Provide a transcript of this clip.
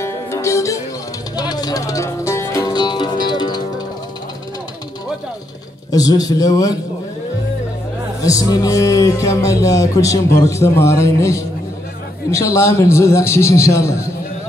Azul fell-awen. Ad s-nini Kamal, kulci mebruk tameɣra-inek. Ncallah amenzu d aqcic, ncallah.